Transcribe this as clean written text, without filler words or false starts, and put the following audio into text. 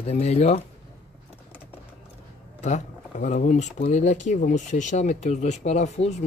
É melhor, tá? Agora vamos pôr ele aqui, vamos fechar, meter os dois parafusos.